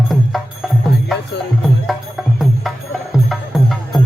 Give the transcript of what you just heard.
அங்கேயே.